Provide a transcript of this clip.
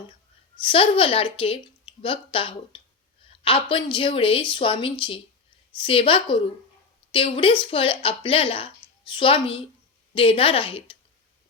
सर्व लाडके भक्त आहोत. आपण जेवढे स्वामींची सेवा करू तेवढेच फळ आपल्याला स्वामी देणार आहेत.